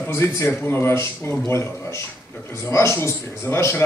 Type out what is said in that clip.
Pozicija je puno bolja od vaše. Dakle, za vaš uspjeh, za vaš